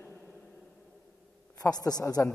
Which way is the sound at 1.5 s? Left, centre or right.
Left.